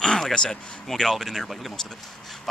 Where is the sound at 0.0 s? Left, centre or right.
Centre.